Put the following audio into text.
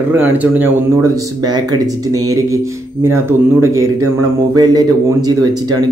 Error കാണിച്ചുകൊണ്ട് ഞാൻ ഒന്നുകൂടെ ജസ്റ്റ് ബാക്ക് അടിച്ചിട്ട് നേരെ ഗെയിമിനകത്ത് ഒന്നുകൂടെ കയറിയിട്ട് നമ്മുടെ mobile data on ചെയ്ത് വെച്ചിട്ടാണ്.